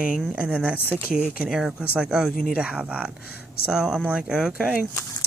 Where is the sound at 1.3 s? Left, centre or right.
Centre.